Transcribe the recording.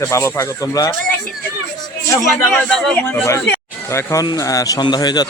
ভালো থাকো তোমরা সবাই। তো এখন সন্ধ্যা হয়ে যাচ্ছে।